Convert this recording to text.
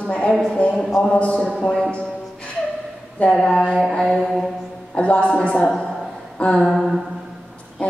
My everything, almost to the point that I've lost myself.